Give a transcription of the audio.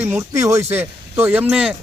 મૂર્તિ હોય છે તો એમને.